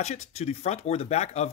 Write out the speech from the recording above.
It to the front or the back of